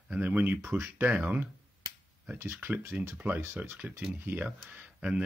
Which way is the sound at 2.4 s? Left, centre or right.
Right.